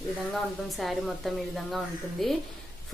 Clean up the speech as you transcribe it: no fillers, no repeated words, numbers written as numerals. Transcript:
ఈ విధంగా ఉంటుంది శారీ మొత్తం ఈ విధంగా ఉంటుంది.